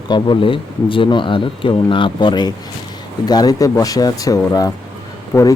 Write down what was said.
কবলে যেন আর কেউ না পড়ে। গাড়িতে বসে আছে ওরা। পরী।